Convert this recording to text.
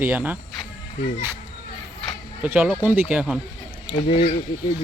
দিয়া না? তো চলো, কোন দিকে এখন? এই যে।